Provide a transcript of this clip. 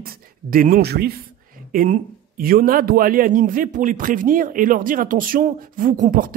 Des non-juifs, et Yona doit aller à Nineveh pour les prévenir et leur dire attention, vous vous comportez.